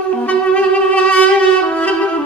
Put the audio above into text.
(no speech)